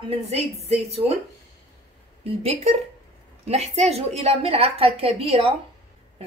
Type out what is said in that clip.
من زيت الزيتون البكر. نحتاج إلى ملعقة كبيرة.